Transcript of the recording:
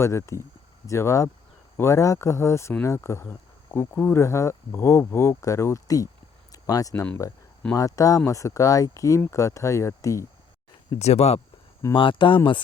વદતિ? જવાબ: વરાકઃ શુનકઃ કુકુરઃ ભો ભો કરોતિ. 5 નંબર, માતા મશકાય કિમ કથયતિ? જવાબ: માતા.